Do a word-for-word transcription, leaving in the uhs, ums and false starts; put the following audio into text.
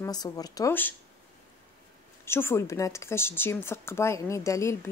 ما صورتوش. شوفوا البنات كيفاش تجي مثقبه، يعني دليل.